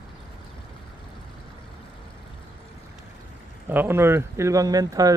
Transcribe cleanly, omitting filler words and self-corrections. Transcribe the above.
오늘 일광멘탈.